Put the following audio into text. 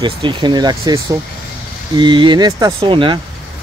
Restringen el acceso y en esta zona